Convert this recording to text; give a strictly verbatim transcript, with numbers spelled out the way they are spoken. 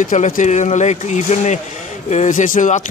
Viðtal eftir þennan leik í Fjölni. Þeir sögðu allir.